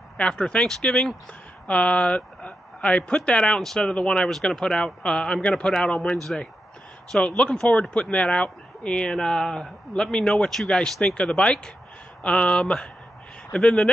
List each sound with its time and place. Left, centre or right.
0.2 s speech: centre
1.7 s speech: centre